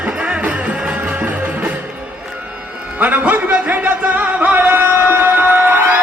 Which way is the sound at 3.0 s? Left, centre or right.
Right.